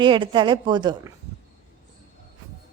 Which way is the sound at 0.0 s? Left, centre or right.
Centre.